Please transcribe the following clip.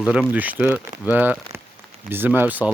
Yıldırım düştü ve bizim ev.